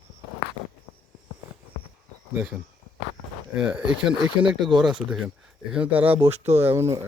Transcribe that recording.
দেখেন এখানে এখানে একটা ঘর আছে, দেখেন এখানে তারা বসতো এবং।